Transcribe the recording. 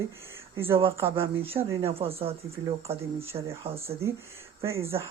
İza vekab, min şerri nefasati fil ukadi, min şerri hasidi ve iza.